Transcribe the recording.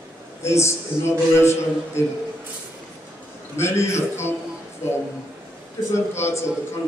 This inauguration dinner. Many have come from different parts of the country.